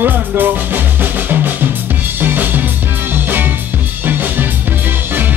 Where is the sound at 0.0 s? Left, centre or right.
Right.